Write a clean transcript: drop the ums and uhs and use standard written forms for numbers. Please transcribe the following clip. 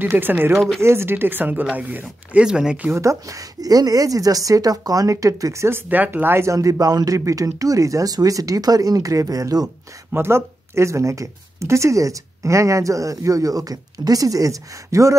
Detection हेऱ्यौँ। अब as डिटेक्सनको लागि हेरौँ। एज भनेको के हो त? An edge is a set of connected pixels that lies on the boundary between two regions which differ in gray value. मतलब एज भनेको के? This is as. यहाँ यो, okay, this is as. Yo raw.